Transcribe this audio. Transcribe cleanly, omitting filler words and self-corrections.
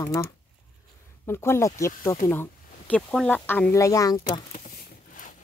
องเนาะ มันคนละเก็บตั๊วพี่น้อง เก็บคนละอันละอย่างตั๊ว